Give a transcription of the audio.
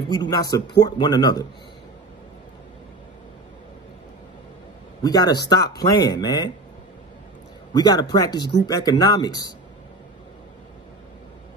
We do not support one another. We got to stop playing, man. We got to practice group economics.